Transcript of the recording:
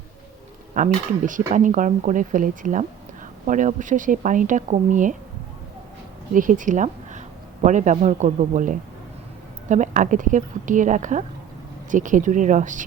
আমি একটু বেশি পানি গরম করে ফেলেছিলাম, পরে অবশ্য সেই পানিটা কমিয়ে রেখেছিলাম পরে ব্যবহার করব বলে। তবে আগে থেকে ফুটিয়ে রাখা যে খেজুরের রস।